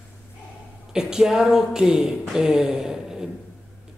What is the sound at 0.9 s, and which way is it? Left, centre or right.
Speech, centre.